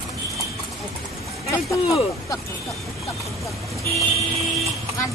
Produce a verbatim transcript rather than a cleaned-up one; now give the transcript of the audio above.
Thank you.